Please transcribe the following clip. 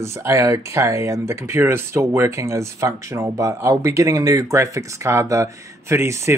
A-okay, and the computer is still working as functional, but I'll be getting a new graphics card, the 37.